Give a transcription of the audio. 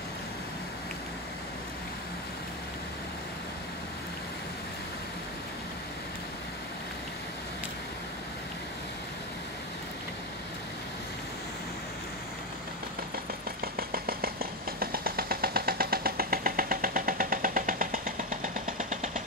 (no speech)